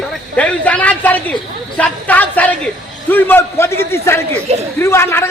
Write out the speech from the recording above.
தெய்வசானா சரக்கு, சத்தா சரக்கு, தூய்மை பொதுக்கித்தி சரக்கு, திருவா.